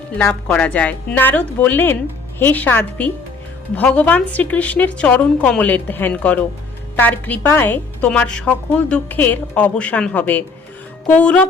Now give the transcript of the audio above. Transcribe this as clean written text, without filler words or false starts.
লাভ করা যায়। নারদ বললেন, হে সাধ্বী, ভগবান শ্রীকৃষ্ণের চরণ কমলের ধ্যান করো, তার কৃপায় তোমার সকল দুঃখের অবসান হবে। কৌরব।